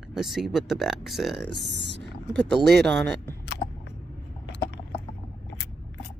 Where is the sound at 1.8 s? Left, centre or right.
Right.